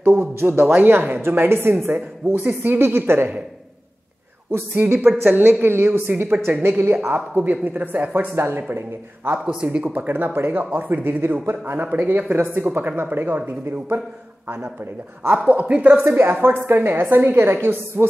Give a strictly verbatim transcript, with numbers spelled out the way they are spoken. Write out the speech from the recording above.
तो जो दवाइयां हैं, जो मेडिसिन है, वो उसी सीढ़ी की तरह है। उस सीढ़ी पर चलने के लिए, उस सीढ़ी पर चढ़ने के लिए आपको भी अपनी तरफ से एफर्ट्स डालने पड़ेंगे। आपको सीढ़ी को पकड़ना पड़ेगा और फिर धीरे धीरे ऊपर आना पड़ेगा, या फिर रस्सी को पकड़ना पड़ेगा और धीरे धीरे ऊपर आना पड़ेगा। आपको अपनी तरफ से भी एफर्ट्स करने हैं। ऐसा नहीं कह रहा कि उस वो।